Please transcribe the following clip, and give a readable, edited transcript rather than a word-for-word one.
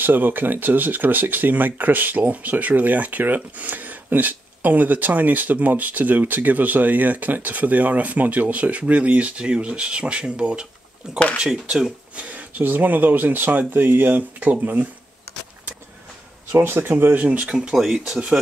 Servo connectors. It's got a 16 meg crystal, so it's really accurate, and it's only the tiniest of mods to do to give us a connector for the RF module, so it's really easy to use. It's a smashing board and quite cheap too. So there's one of those inside the Clubman. So once the conversion's complete, the first